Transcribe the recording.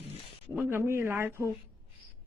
มันก็มีหลายทุกข์